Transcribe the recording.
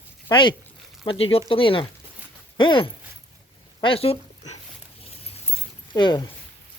ไป มันจะหยดตรงนี้นะ เฮ้ย ไปสุด เออ